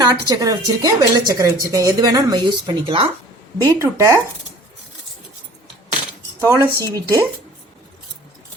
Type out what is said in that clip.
நாட்டு சக்கரை வச்சுருக்கேன், வெள்ளை சக்கரை வச்சுருக்கேன். எது வேணால் நம்ம யூஸ் பண்ணிக்கலாம். பீட்ரூட்டை தோலை சீவிட்டு.